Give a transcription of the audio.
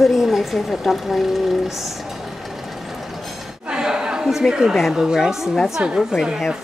Goody, my favorite dumplings. He's making bamboo rice, and that's what we're going to have.